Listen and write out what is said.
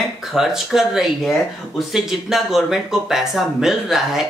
खर्च कर रही है उससे जितना गवर्नमेंट को पैसा मिल रहा है।